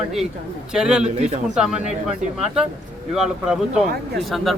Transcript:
చర్యలు తీసుకుంటామనేటువంటి మాట ఇవాళ ప్రభుత్వం ఈ సందర్భంగా.